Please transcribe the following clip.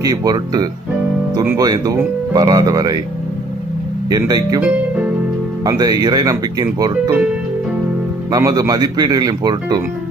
பொருட்டு துன்பம் எதுவும் வராதவரை என்றைக்கும் அந்த இறை நம்பிக்கையின் பொருட்டும் நமது மதிப்பீடுகளின் பொருட்டும்.